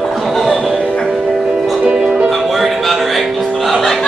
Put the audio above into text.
I'm worried about her ankles, but I like